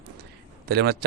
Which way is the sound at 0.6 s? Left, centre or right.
Right.